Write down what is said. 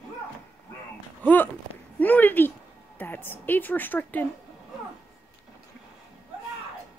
Huh. Nudity! That's age restricted.